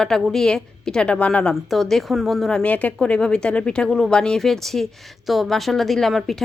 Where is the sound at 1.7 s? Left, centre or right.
Centre.